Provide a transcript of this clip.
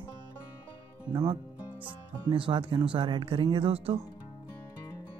नमक अपने स्वाद के अनुसार ऐड करेंगे दोस्तों।